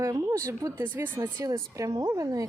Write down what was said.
Може бути, звісно, цілеспрямованою.